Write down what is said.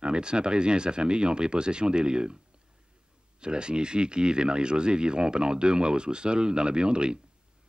Un médecin parisien et sa famille ont pris possession des lieux. Cela signifie qu'Yves et Marie-Josée vivront pendant 2 mois au sous-sol, dans la buanderie.